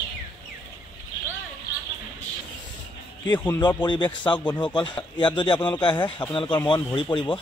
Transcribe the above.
কি সুন্দৰ পৰিৱেশ চাওক বন্ধুসকল। ইয়াত যদি আপোনালোকে আহে আপোনালোকৰ মন ভৰি পৰিব।